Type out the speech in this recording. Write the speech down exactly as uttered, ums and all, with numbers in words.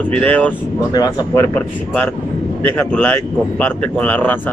Videos donde vas a poder participar. Deja tu like, comparte con la raza.